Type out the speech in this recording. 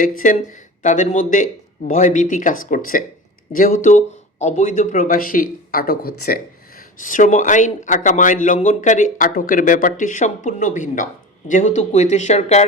দেখছেন তাদের মধ্যে ভয়ভীতি কাজ করছে, যেহেতু অবৈধ প্রবাসী আটক হচ্ছে। শ্রম আইন, আকামা আইন লঙ্ঘনকারী আটকের ব্যাপারটি সম্পূর্ণ ভিন্ন। যেহেতু কুয়েতের সরকার।